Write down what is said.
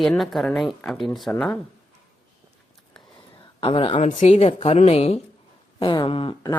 என்ன கருணை அப்படின்னு சொன்னால், அவன் செய்த கருணை.